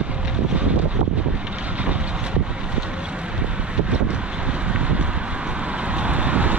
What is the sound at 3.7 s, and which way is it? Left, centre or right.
Vehicle, right.